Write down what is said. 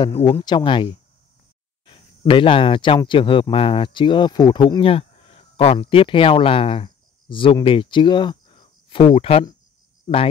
Lần uống trong ngày. Đấy là trong trường hợp mà chữa phù thủng nhá. Còn tiếp theo là dùng để chữa phù thận, đái.